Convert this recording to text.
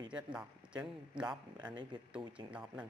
2ទៀត10អញ្ចឹង10អានេះវាតូចជាង10ហ្នឹង។